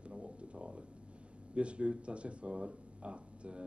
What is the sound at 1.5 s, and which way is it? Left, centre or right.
Speech, right.